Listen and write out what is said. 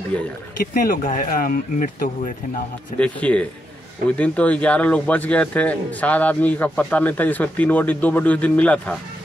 दिया जा रहा है। कितने लोग मृत्यु हुए थे नाव हादसे? देखिए, उस दिन तो 11 लोग बच गए थे, 7 आदमी का पता नहीं था, जिसमें 3 बॉडी 2 बॉडी उस दिन मिला था।